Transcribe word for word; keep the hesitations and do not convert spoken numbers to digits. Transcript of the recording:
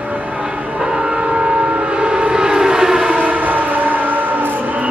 (no speech)